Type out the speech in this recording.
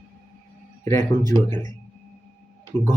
এরা এখন জুয়া খেলে।